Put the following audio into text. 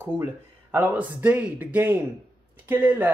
Cool. Alors, Zdé, The Game, quelle est